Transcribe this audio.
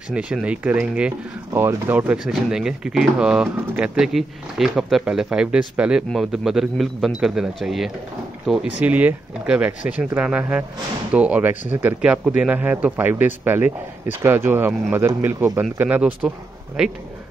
Vaccination नहीं करेंगे और विदाउट वैक्सीनेशन देंगे, क्योंकि कहते हैं कि एक हफ्ता पहले, 5 डेज़ पहले मदर मिल्क बंद कर देना चाहिए। तो इसीलिए इनका वैक्सीनेशन कराना है तो, और वैक्सीनेशन करके आपको देना है तो 5 डेज़ पहले इसका जो हम मदर मिल्क वो बंद करना है दोस्तों, राइट।